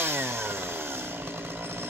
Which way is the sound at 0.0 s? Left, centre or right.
Right.